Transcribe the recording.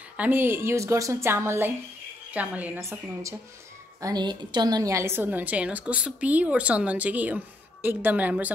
हामी युज गर्छौँ चामललाई, चामल हेर्न सक्नुहुन्छ। अनि चन्दन यहाँले सोध्नुहुन्छ, हेर्नुहोस् कस्तो प्योर चन्दन छ कि यो, एकदम राम्रो छ।